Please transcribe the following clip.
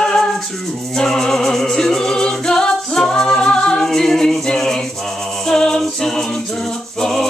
To Some to the plow, dilly dilly, some to the